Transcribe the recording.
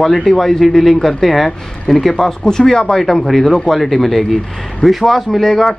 Quality wise ही dealing करते हैं। इनके पास कुछ भी आप आइटम खरीद लो, क्वालिटी मिलेगी, विश्वास मिलेगा।